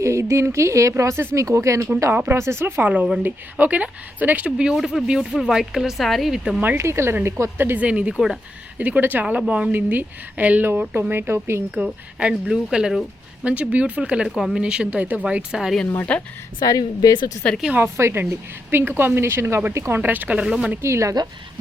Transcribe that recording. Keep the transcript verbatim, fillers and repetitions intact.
దీనికి ఏ ప్రాసెస్ మీకు ఓకే అనుకుంటే ఆ ప్రాసెస్లో ఫాలో అవ్వండి, ఓకేనా? So next beautiful beautiful white colour saree with multi colour అండి. కొత్త డిజైన్ ఇది కూడా. ఇది కూడా చాలా బాగుండింది. Yellow, tomato pink and blue colour, మంచి బ్యూటిఫుల్ కలర్ కాంబినేషన్తో అయితే వైట్ శారీ అనమాట. శారీ బేస్ వచ్చేసరికి హాఫ్ వైట్ అండి. పింక్ కాంబినేషన్ కాబట్టి కాంట్రాస్ట్ కలర్లో మనకి ఇలాగా.